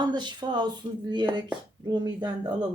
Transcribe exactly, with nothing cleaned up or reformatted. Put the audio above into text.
Da şifa olsun dileyerek Rumi'den de alalım.